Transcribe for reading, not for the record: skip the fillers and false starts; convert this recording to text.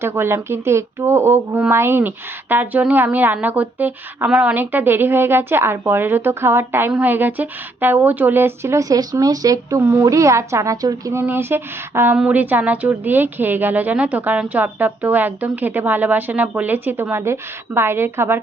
করলাম, কিন্তু একটুও ও ঘুমায়নি। তার জন্যে আমি রান্না করতে আমার অনেকটা দেরি হয়ে গেছে, আর বরেরও তো খাওয়ার টাইম হয়ে গেছে, তাই ও চলে এসেছিলো। শেষমেশ একটু মুড়ি আর চানাচুর কিনে নিয়ে এসে মুড়ি চানাচুর দিয়েই খেয়ে গেল, জানো তো। কারণ চপ টপ তো ও একদম খেতে ভালোবাসে না, বলেছি তোমাদের বাইরের খাবার।